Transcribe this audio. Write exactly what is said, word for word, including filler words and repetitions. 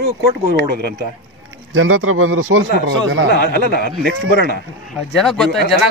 ಕೋರ್ಟ್ಗೆ ಓಡೋದ್ರಂತ. ಜನರ ಹತ್ರ ಬಂದ್ರು ಸೋಲ್ಸ್ಬಿಟ್ರಲ್ಲ ಜನ. ಅಲ್ಲ ಅಲ್ಲ, ಅದು ನೆಕ್ಸ್ಟ್ ಬರೋಣ. ಜನ ಗೊತ್ತ ಜನ.